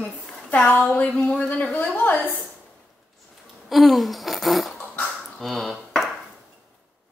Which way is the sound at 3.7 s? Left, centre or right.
Centre.